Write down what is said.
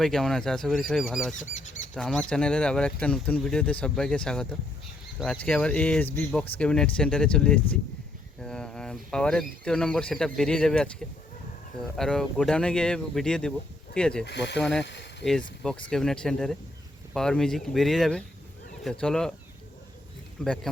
সবাই কেমন আছে? আশা করি সবাই ভালো আছে। তো আমার চ্যানেলের আবার একটা নতুন ভিডিওতে সবাইকে স্বাগত। তো আজকে আবার ASB box cabinet সেন্টারে চলে এসেছি। পাওয়ারের দ্বিতীয় নম্বর সেটা বেরিয়ে যাবে আজকে। তো আরও গোডাউনে গিয়ে ভিডিও দেবো, ঠিক আছে। বর্তমানে S box cabinet সেন্টারে পাওয়ার মিউজিক বেরিয়ে যাবে। তো চলো ব্যাক।